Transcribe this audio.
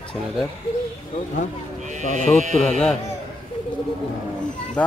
ছেলেটার 70,000।